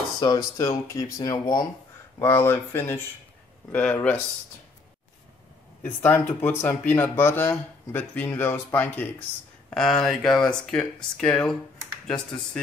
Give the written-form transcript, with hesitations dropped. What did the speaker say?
so it still keeps, you know, warm while I finish the rest. It's time to put some peanut butter between those pancakes, and I got a scale just to see.